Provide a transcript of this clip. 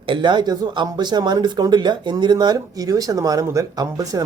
എല്ലാ ഐറ്റംസും 50% ഡിസ്കൗണ്ട് ഇല്ല, എന്നിരുന്നാലും 20% മുതൽ 50%